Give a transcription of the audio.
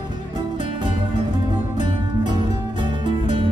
(no speech)